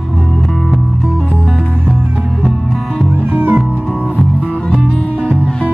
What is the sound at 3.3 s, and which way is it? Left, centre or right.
Music, right.